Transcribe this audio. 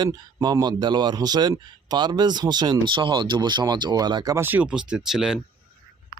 মোহাম্মদ দেলোয়ার হোসেন, পারভেজ হোসেন সহ যুব সমাজ ও এলাকাবাসী উপস্থিত ছিলেন।